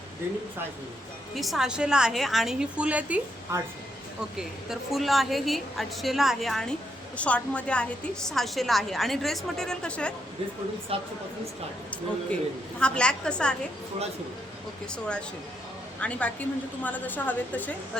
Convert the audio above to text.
Denim 600. ही 600ला आहे आणि ही फुल आहे ती? 800. ओके, तर फुल आहे ही 800ला आहे आणि शॉर्टमध्ये आहे ती 600ला आहे. आणि ड्रेस मटेरियल कसे आहेत? Dress material 700पासून start. ओके, हा ब्लॅक कसा आहे? 1600. ओके, 1600. आणि बाकी म्हणजे तुम्हाला जसे हवेत तसे.